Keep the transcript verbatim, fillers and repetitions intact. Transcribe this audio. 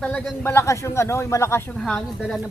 Talagang malakas yung ano, malakas yung hangin dala ng